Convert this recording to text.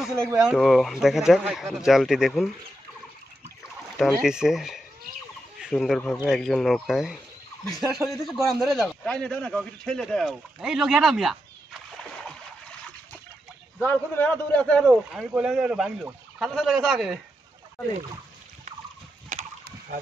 তো দেখা যাক, জালটি দেখুন টানতেছে সুন্দরভাবে একজন নৌকায়। এই লোক এটা মিয়া জাল কিন্তু মেলা দূরে আছে আরো। আমি কইলাম যে এটা ভাঙলো, খালা চলে গেছে আগে।